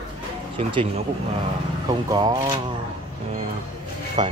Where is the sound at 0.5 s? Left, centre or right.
Right.